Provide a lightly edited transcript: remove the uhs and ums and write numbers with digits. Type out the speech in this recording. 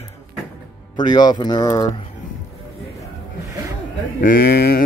Pretty often there are. And